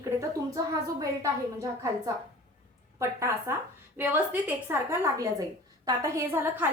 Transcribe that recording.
इकडे तर तुमचा हा जो बेल्ट आहे, म्हणजे हा खालचा पट्टा असा व्यवस्थित एकसारखा लागला जाईल. तर आता हे झालं.